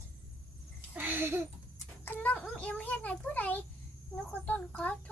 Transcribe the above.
คันน้องอุ๋มอิ๋มเฮ็ดให้ผู้ใด หนูก็ต้องขอโท